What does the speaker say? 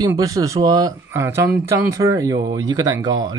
并不是说啊，张村有一个蛋糕。